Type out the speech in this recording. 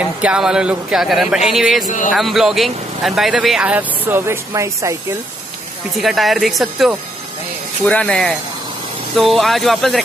क्या मालूम लोग क्या कर रहे हैं, but anyways I am vlogging and by the way I have serviced my cycle. पीछे का टायर देख सकते हो, पूरा नया है। तो आज वापस।